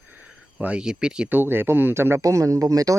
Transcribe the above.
ว่าคิดผิดคิดถูกแต่ผมสำหรับผมมันผมไม่ต้อย